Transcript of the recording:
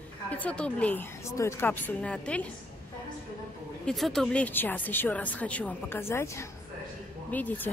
500 рублей стоит капсульный отель. 500 рублей в час. Еще раз хочу вам показать. Видите?